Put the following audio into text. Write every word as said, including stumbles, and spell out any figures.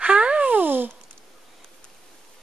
Hi.